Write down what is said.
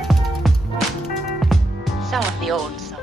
Some of the old songs.